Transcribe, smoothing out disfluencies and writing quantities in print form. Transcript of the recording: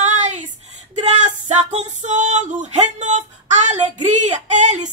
Graça, consolo, renovo, alegria, Ele.